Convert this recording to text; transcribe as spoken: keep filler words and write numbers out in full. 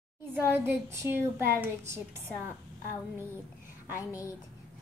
These are the two battleships I made. I made.